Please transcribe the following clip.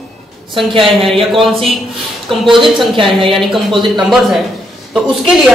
संख्याएं हैं या कौन सी कंपोजिट संख्याएं हैं यानी कंपोजिट नंबर्स हैं। तो उसके लिए।